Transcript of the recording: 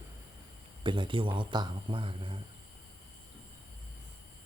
เป็นอะไรที่ว้าวตามากๆนะฮะ